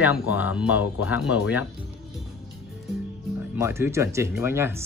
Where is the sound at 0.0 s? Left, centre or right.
Centre.